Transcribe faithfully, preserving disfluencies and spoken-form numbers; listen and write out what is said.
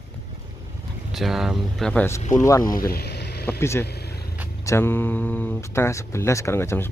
Jam berapa ya? Sepuluhan mungkin. Lebih sih. Jam setengah sebelas kalau nggak jam.